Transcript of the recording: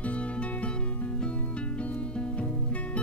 (no speech)